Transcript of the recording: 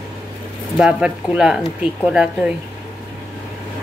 Babad ko laeng ti kua datoy.